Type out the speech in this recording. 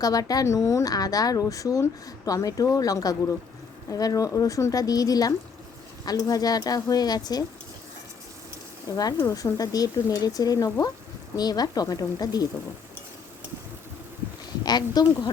বাটা, নুন, আদা, রসুন, টমেটো, লঙ্কা গুঁড়ো। এবার রসুনটা দিয়ে দিলাম। আলু ভাজাটা হয়ে গেছে। এবার রসুনটা দিয়ে একটু নেড়ে চেড়ে নেবো, নিয়ে এবার টমেটোটা দিয়ে দেবো। একদম।